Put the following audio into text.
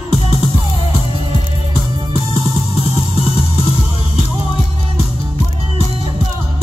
(no speech)